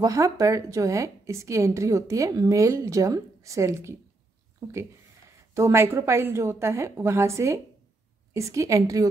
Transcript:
वहाँ पर जो है इसकी एंट्री होती है male germ cell की। ओके, तो माइक्रोपाइल जो होता है वहाँ से इसकी एंट्री।